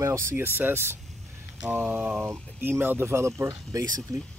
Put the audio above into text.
CSS, email developer, basically.